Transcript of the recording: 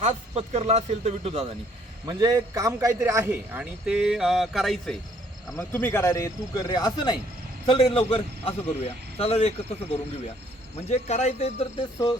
हाच पत्करला असेल तर विठूदादांनी. म्हणजे काम काहीतरी आहे आणि ते करायचंय, मग तुम्ही करा रे, तू कर रे असं नाही, चल रे लवकर असं करूया, चला रे तसं करून घेऊया. म्हणजे करायचंय तर ते.